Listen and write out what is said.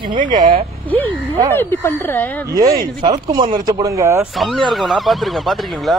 என்னங்க? ஏய், ஏன்டா இப்படி பண்ற? ஏய், சரத்குமார் நடிச்ச படங்க செம்மையா இருக்கும். நான் பாத்திருக்கேன். பாத்திருக்கீங்களா?